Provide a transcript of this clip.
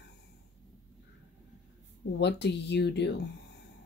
What do you do?